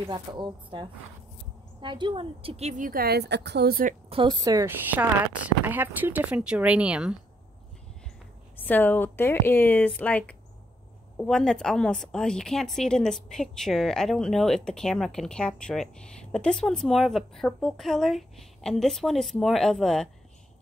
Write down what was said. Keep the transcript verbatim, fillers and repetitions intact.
About the old stuff. Now I do want to give you guys a closer closer shot. I have two different geranium. So there is like one that's almost, oh, you can't see it in this picture. I don't know if the camera can capture it. But this one's more of a purple color, and this one is more of a